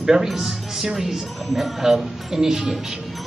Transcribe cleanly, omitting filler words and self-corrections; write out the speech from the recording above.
Various series of initiations.